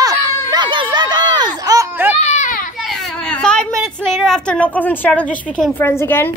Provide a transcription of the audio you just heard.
Knuckles, Knuckles! Oh, oh. 5 minutes later, after Knuckles and Shadow just became friends again.